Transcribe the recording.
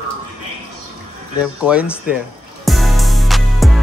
They have coins there.